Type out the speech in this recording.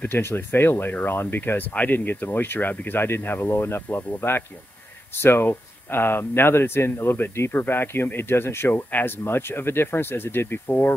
potentially fail later on because I didn't get the moisture out because I didn't have a low enough level of vacuum. So now that it's in a little bit deeper vacuum, it doesn't show as much of a difference as it did before.